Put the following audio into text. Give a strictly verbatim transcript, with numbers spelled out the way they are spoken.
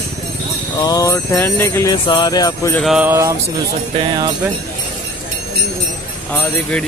और ठहरने के लिए सारे आपको जगह आराम से मिल सकते हैं यहाँ पे। आधी।